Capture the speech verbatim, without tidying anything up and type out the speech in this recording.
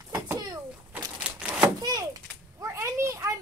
To two. Okay, we're ending. I'm.